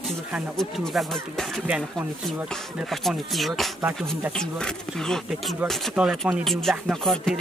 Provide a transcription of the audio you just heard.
चुरोट खान उठ्छु बा घरतिर, बिहान पनि चुरोट, बेलुका पनि चुरोट, बाटो हिँड्दा चुरोट, चुरोटै चुरोट, तँलाई पनि दिउँ लाग्न घर।